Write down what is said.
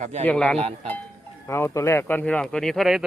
ครับ เลี้ยงหลาน ครับ เอาตัวแรกก่อนพี่น้อง ตัวนี้เท่าไหร่